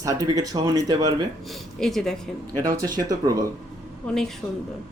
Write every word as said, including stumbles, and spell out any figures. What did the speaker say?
Certificate সহ নিতে পারবে। এই যে দেখেন, এটা হচ্ছে শ্বেতপ্রবাল, অনেক সুন্দর।